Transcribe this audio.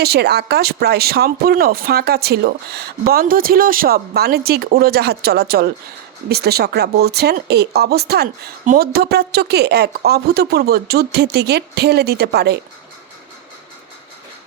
দেশের আকাশ প্রায় সম্পূর্ণ ফাঁকা ছিল, বন্ধ ছিল সব বাণিজ্যিক উড়োজাহাজ চলাচল। বিশ্লেষকরা বলছেন, এই অবস্থান মধ্যপ্রাচ্যকে এক অভূতপূর্ব যুদ্ধের দিকে ঠেলে দিতে পারে।